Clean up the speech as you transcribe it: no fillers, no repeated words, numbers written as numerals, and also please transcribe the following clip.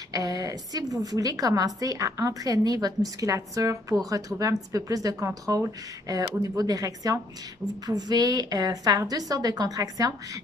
Si vous voulez commencer à entraîner votre musculature pour retrouver un petit peu plus de contrôle au niveau de l'érection, vous pouvez faire deux sortes de contractions.